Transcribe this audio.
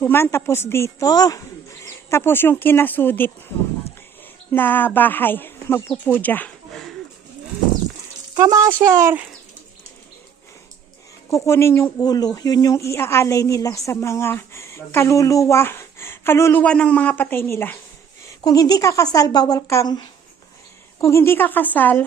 Tuman, tapos dito. Tapos yung kinasudip na bahay, magpupuja. Kamasher! Kukunin yung ulo, yun yung iaalay nila sa mga kaluluwa ng mga patay nila. Kung hindi ka kasal, bawal kang, kung hindi ka kasal,